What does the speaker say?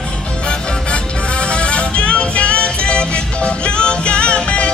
You can take it, you can make.